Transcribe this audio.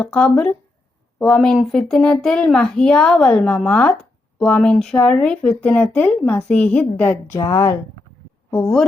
கப்ர் வமின் ஃபித்னத்தில் மஹ்யா வல் மமாத் வமின் ஷர்ரி ஃபித்னத்தில் மசீஹித் தஜ்ஜால். ஒவ்வொரு